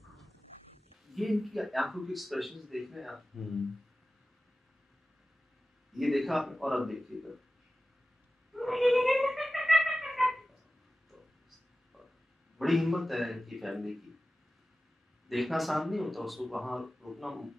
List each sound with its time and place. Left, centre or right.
0.0 s a sound: centre
1.1 s speech: centre
5.9 s speech: centre
8.5 s music: centre
12.5 s speech: centre
15.2 s speech: centre